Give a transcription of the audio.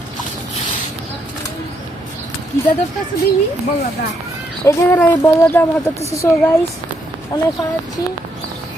কিটা দরকার দেখি বললা। এই দেখেন, আমি বললাদা মাছ ধরতেছি। সো গাইস, অনেক পাচ্ছি।